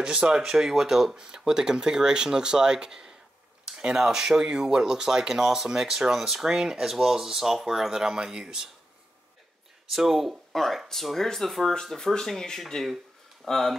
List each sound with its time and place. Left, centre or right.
0.0 s speech: centre
9.8 s speech: centre
10.5 s speech: centre